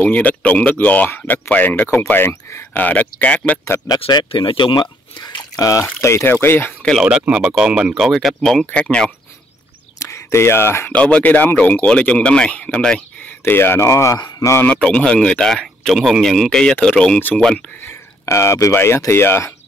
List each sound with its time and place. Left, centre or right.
0.0 s speech: centre
3.8 s speech: left
5.6 s speech: left
7.0 s speech: centre
8.0 s speech: centre
9.9 s a sound: left
10.9 s speech: centre
13.4 s speech: left
14.7 s speech: centre
17.8 s speech: left